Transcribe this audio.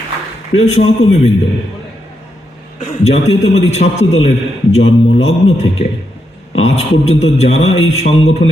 প্রিয় সহকর্মীবৃন্দ, জাতীয়তাবাদী ছাত্রদলের জন্মলগ্ন থেকে আজ পর্যন্ত যারা এই সংগঠনে